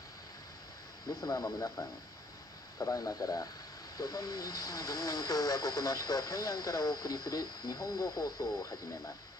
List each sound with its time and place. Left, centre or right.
1.2 s speech: left